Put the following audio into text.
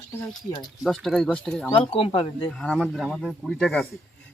10 টাকায় কি হয়? 10 টাকায়, 10 টাকায়। চল, কম পাবে দে। আর আমাদের 20 টাকা আছে।